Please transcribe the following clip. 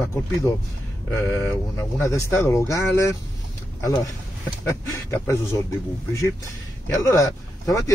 Ha colpito una testata locale, allora, che ha preso soldi pubblici, e allora stamattina.